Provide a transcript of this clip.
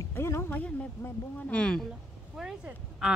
Ayan oh, ayan, may bunga na pula. Where is it?